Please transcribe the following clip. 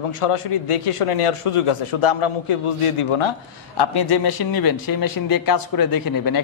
এবং সরাসরি দেখে শুনে নেওয়ার সুযোগ আছে, শুধু আমরা মুখে বুঝ দিয়ে দিব না। আপনি যে মেশিন নেবেন সেই মেশিন দিয়ে কাজ করে দেখে নেবেন।